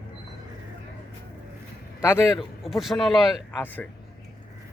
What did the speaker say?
তাদের উপাসনালয় আছে।